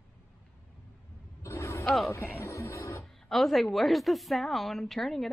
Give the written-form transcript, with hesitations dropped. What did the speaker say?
Oh, okay. I was like, where's the sound? I'm turning it